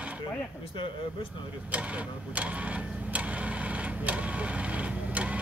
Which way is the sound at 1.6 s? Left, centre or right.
Right.